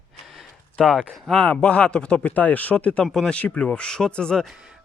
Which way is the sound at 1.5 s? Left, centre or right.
Centre.